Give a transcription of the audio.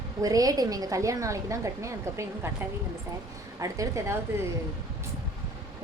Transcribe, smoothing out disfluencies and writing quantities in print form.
ஒரே டைம் எங்கள் கல்யாண நாளைக்கு தான் கட்டினேன். அதுக்கப்புறம் இன்னும் கட்டவே இல்லை அந்த சாரீ. அடுத்தடுத்து ஏதாவது.